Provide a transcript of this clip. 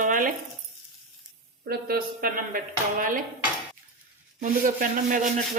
ఇప్పుడు దోశ పెన్నం పెట్టుకోవాలి. ముందుగా పెన్నం మీద ఉన్నటువంటి.